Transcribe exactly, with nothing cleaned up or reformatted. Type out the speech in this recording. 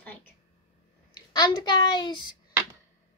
Like. And guys,